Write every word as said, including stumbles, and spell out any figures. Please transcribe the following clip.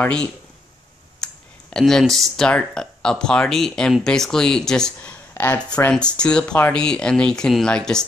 And then start a party, and basically just add friends to the party, and then you can like just.